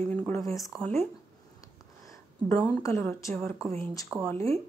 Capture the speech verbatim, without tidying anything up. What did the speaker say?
గ్రేవీని కూడా వేసుకోవాలి. Brown colour వచ్చే వరకు వేయించుకోవాలి.